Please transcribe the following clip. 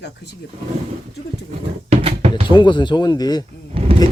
그 시기 쭈글쭈글. 예, 좋은 것은 좋은데.